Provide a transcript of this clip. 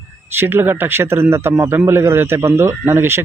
ಶಿಡ್ಲಘಟ್ಟ ಕ್ಷೇತ್ರದಿಂದ ತಮ್ಮ ಬೆಂಬಲಿಗರ ಜೊತೆ ಬಂದು ನನಗೆ.